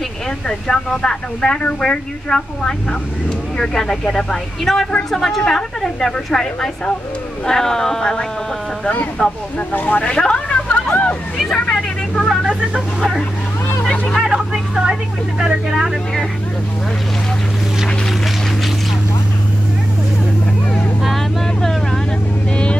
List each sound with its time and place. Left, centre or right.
0.5 s speech: centre
9.8 s speech: left
10.1 s a sound: centre
11.5 s vehicle: centre
13.8 s vehicle: centre
14.2 s a sound: centre
21.5 s vehicle: centre